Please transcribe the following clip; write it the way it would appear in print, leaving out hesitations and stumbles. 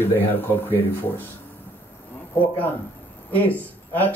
They have called Creative Force. Håkan is.